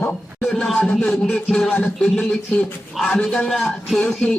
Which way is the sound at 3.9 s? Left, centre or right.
Centre.